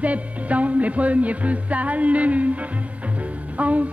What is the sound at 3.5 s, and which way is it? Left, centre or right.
Music, right.